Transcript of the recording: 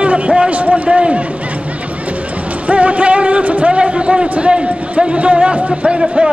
The price one day. But we're down here to tell everybody today that you don't have to pay the price.